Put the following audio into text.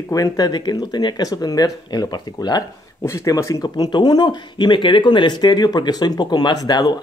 Cuenta de que no tenía caso tener en lo particular un sistema 5.1 y me quedé con el estéreo porque soy un poco más dado.